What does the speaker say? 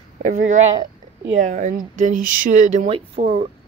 Wherever you're at, yeah, and then he should, then wait for.